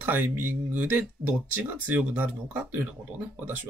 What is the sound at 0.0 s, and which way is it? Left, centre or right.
Speech, right.